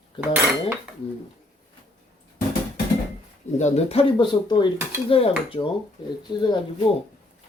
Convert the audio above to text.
그 다음에 이제 느타리 버섯도 이렇게 찢어야겠죠. 예, 찢어가지고.